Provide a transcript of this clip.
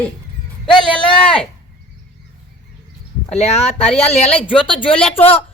એ લે લે, અલ્યા તારી આ લે લે, જો તો જો લે તો.